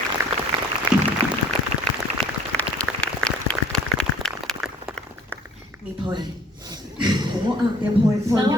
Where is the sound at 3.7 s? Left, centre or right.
Centre.